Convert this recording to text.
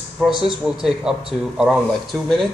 Process will take up to around like 2 minutes.